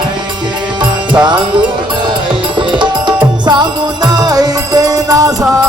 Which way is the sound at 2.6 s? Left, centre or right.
Right.